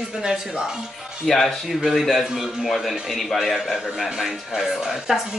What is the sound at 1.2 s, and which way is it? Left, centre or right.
A woman's voice, centre.